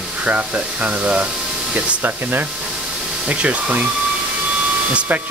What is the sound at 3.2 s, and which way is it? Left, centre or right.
Speech, right.